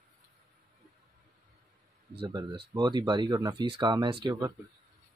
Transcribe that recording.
ज़बरदस्त, बहुत ही बारीक और नफीस काम है इसके ऊपर।